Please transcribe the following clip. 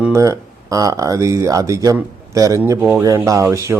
അധികം തെരഞ്ഞു പോകേണ്ട ആവശ്യം.